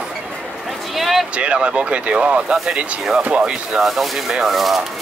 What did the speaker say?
一个人也无客到哦，那替恁钱的话不好意思啊，东西没有了啊。